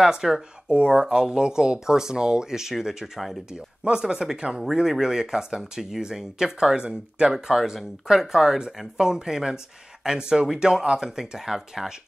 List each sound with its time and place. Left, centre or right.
0.0 s speech: centre
0.7 s speech: right
7.3 s speech: centre